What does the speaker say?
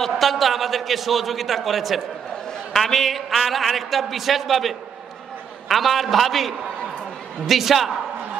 অত্যন্ত আমাদেরকে সহযোগিতা করেছেন। আমি আর আরেকটা বিশেষভাবে আমার ভাবি দিশা।